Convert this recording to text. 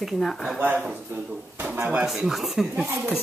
敵な。 My wife is going to. My wife is.